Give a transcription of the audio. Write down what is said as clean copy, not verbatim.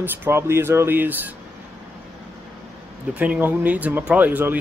Probably as early as, depending on who needs him, probably as early